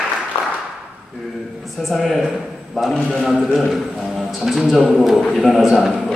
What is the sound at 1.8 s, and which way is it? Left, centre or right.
A man's voice, centre.